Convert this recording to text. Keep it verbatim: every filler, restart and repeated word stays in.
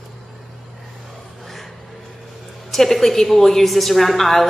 Typically, people will use this around eyelids.